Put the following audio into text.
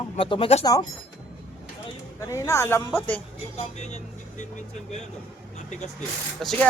Matumigas na oh. Kanina, lambot eh. Yung cambio niyan din minsan ko yun, no? Natigas din. Sige.